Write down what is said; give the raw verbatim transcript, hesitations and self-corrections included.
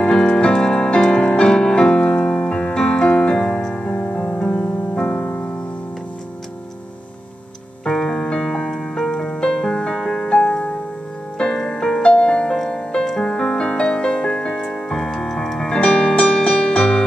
(no speech)